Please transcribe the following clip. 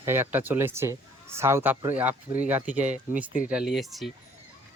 এই একটা চলে এসছে সাউথ আফ্রিকা থেকে, মিস্ত্রিটা নিয়ে এসেছি।